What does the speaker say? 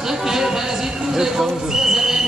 Rückenhelfer, er sieht Jetzt kommen sie. Sehr, sehr.